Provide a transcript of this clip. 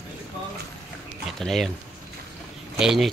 Ito na yun. Ayan yung